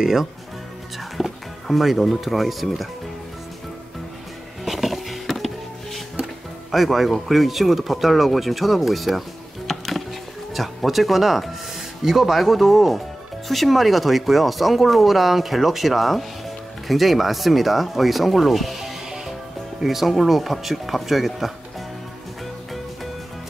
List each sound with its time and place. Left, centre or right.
0.0 s speech: centre
4.6 s music: centre
6.7 s speech: centre
9.7 s music: centre
10.5 s speech: centre